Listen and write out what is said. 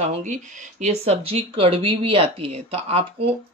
चाहूँगी, ये सब्जी कड़वी भी आती है, तो आपको।